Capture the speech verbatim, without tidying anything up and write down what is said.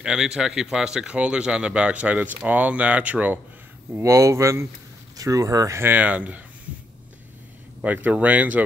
Any tacky plastic holders on the backside. It's all natural, woven through her hand, like the reins of.